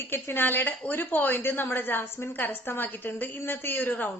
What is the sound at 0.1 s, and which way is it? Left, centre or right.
A woman's voice, left.